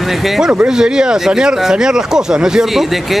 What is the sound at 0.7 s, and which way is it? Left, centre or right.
A man's voice, centre.